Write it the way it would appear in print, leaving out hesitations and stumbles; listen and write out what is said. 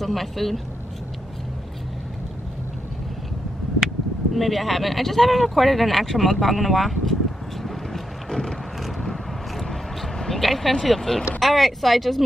Of my food. Maybe I haven't. I just haven't recorded an actual mukbang in a while. You guys can't see the food. I just